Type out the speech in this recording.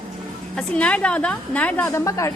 Asil nerede adam? Nerede adam? Bak.